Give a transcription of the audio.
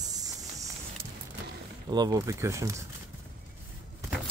I love whoopee cushions.